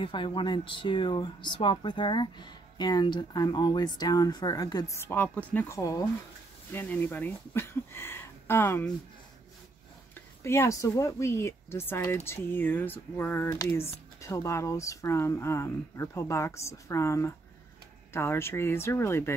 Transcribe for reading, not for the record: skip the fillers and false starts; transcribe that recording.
If I wanted to swap with her, and I'm always down for a good swap with Nicole and anybody. But yeah, so what we decided to use were these pill bottles from, or Pillbox from Dollar Tree. These are really big.